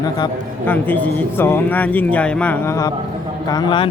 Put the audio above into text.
นะครับ ครั้งที่ 42 งานยิ่งใหญ่มากนะครับ กลางลาน